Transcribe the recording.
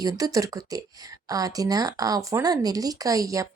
ದೊರಕುತ್ತೆ. ಆ ದಿನ ಆ ಒಣ ನೆಲ್ಲಿಕಾಯಿಯ.